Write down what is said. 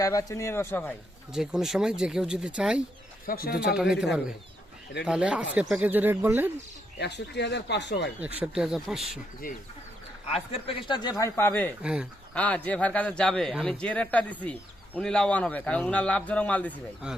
গাই বাচ্চা নিয়ে ব্যবসা ভাই। যে কোনো সময় যে কেউ যদি চাই দু চারটা সবসময় মাল ready নিতে পারবে। তাহলে আজকে প্যাকেজের রেট বললেন? 61,500 ভাই। 61,500। জি, আজকের প্যাকেজটা যে ভাই পাবে, হ্যাঁ, যে ভাইয়ের কাছে যাবে, আমি যে রেটটা দিছি উনি লাভবান হবে, কারণ উনার লাভজনক মাল দিছি ভাই।